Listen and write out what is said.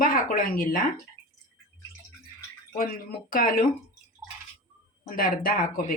ಹಾಕೊಳ್ಳೋಂಗಿಲ್ಲ, ಒಂದು ಮುಕ್ಕಾಲು, ಒಂದು ಅರ್ಧ ಹಾಕೋಬೇಕು.